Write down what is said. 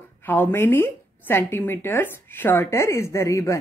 How many centimeters shorter is the ribbon?